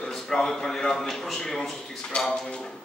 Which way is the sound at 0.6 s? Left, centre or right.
Centre.